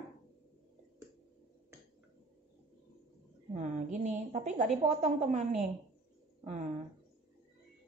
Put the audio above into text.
Nah, gini, tapi nggak dipotong teman nih. Nah.